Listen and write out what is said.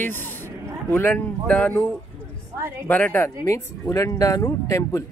Is Ulun Danu Beratan means Ulun Danu temple.